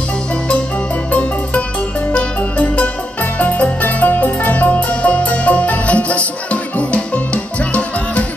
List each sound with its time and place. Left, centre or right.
2.1 s music: left